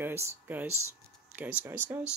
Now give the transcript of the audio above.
Guys, guys, guys, guys, guys.